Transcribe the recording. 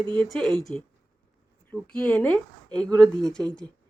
দিয়েছে, এই যে লুকিয়ে এনে এইগুলো দিয়েছে, এই যে।